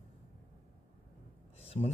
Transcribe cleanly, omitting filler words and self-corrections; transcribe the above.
Sementara.